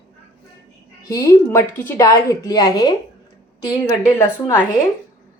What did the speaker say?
ही मटकीची डाळ घेतली आहे, 3 गड्डे लसूण आहे.